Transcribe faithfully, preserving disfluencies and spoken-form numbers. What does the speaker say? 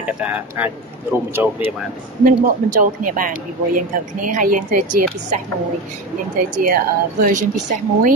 គាត់ថាអាចរួមបញ្ចូលគ្នាបាន នឹងបូកបញ្ចូលគ្នាបានពីព្រោះយើងត្រូវគ្នាហើយយើងធ្វើជាពិសេសមួយយើងធ្វើជា version ពិសេសមួយ។